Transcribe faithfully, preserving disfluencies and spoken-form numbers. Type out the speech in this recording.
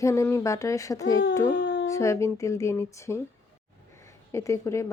এখানে আমি বাটারের সাথে একটু সয়াবিন তেল দিয়ে নিচ্ছি, এতে করে।